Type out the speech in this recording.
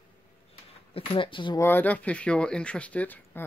The connectors are wired up if you're interested.